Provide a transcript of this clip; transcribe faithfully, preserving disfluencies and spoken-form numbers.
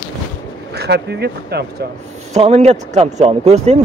Xatingizga tiqqan pichoqni. Sonimga tiqqan pichoqni. Ko'rsataymi?